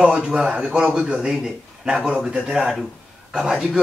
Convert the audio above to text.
No njugaga ngĩkorwo ngũingĩra thĩinĩ na ngorwo ngĩtetera andũ kaba njike.